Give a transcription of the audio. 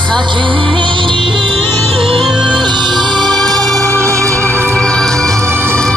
酒に。